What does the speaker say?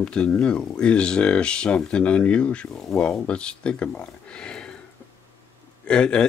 Something new? Is there something unusual? Well, let's think about it.